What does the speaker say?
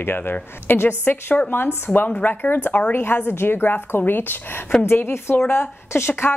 Together. In just 6 short months, Whelmed Records already has a geographical reach from Davie, Florida to Chicago.